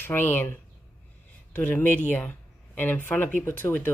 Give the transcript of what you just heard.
Portraying through the media and in front of people too with the